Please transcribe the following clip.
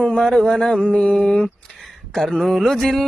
మరువనమ్మి. కర్నూలు జిల్లా.